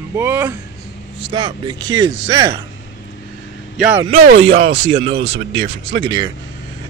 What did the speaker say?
Boy, stop the kids out. Y'all know y'all see a noticeable difference. Look at here.